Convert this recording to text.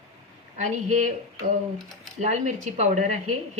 आणि हे लाल मिरची पावडर आहे.